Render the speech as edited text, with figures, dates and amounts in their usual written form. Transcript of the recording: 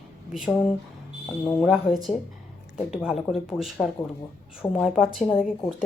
ভীষণ নোংরা হয়েছে, তো একটু ভালো করে পরিষ্কার করব। সময় পাচ্ছি না দেখে করতে।